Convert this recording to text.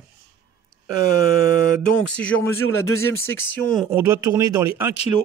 Donc si je remesure la deuxième section, on doit tourner dans les 1 kΩ.